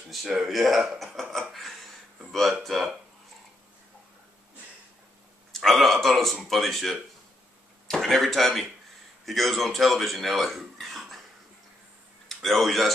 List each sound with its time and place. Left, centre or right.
0.5 s speech: centre
5.5 s speech: centre
12.3 s speech: centre